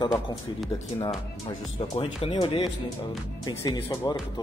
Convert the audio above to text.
Dar uma conferida aqui no ajuste da corrente, que eu nem olhei, eu pensei nisso agora, que eu tô